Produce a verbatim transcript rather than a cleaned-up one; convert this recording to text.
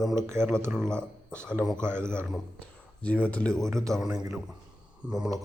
നമ്മുടെ കേരളത്തിലുള്ള സ്ഥലമൊക്കെ ആയത് കാരണം ജീവിതത്തിൽ ഒരു തവണയെങ്കിലും നമ്മളൊക്കെ.